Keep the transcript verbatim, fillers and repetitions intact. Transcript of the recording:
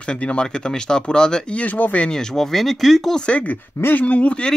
Portanto, Dinamarca também está apurada. E a Eslovénia. A Eslovénia que consegue, mesmo no último. Era